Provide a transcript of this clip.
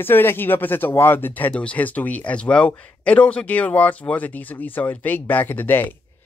Considering that he represents a lot of Nintendo's history as well, and also Game & Watch was a decently selling thing back in the day.